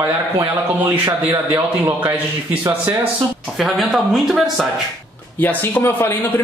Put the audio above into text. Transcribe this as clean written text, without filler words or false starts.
Trabalhar com ela como lixadeira delta em locais de difícil acesso. Uma ferramenta muito versátil. E assim como eu falei no